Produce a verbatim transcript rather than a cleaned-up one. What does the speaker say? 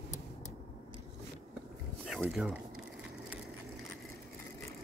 Here we go.